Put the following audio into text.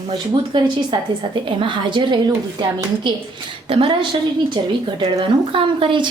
મજબૂત કરે છે. સાથે સાથે એમાં હાજર રહેલું વિટામિન કે તમારા શરીરની ચરબી ઘટાડવાનું કામ કરે છે.